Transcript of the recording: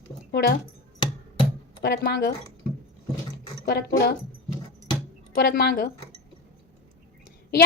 पुढं, परत मागं, परत पुढं, परत मागं. या.